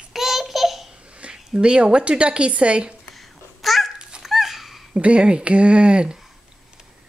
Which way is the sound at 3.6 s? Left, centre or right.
Centre.